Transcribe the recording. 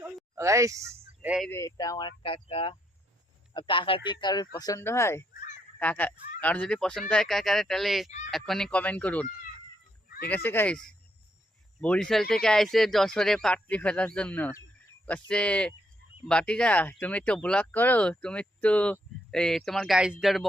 Guys, এই যে এটা আমার কাকা। আর কাকার কি কারোর পছন্দ হয়? কাকা কারোর যদি পছন্দ হয় কাকারে, তাহলে এখনই কমেন্ট করুন, ঠিক আছে গাইস? বরিশাল থেকে আইসে যশোরে পাটলি ফেলার জন্য। কাছে বাতিজা, তুমি তো ব্লগ করো, তুমি তো এই তোমার গাইসদের।